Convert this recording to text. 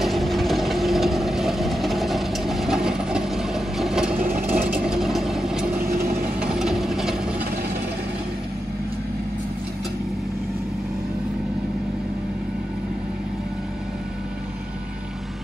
(no speech)